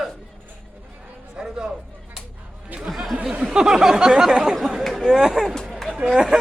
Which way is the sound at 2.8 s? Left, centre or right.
Centre.